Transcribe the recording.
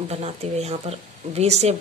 बनाते हुए यहाँ पर वी शेप।